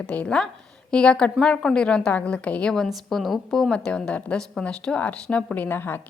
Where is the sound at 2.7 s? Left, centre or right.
Centre.